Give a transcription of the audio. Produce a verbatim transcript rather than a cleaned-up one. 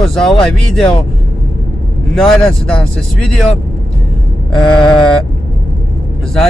Za ovaj video. Nadam se da vam se svidio. E, za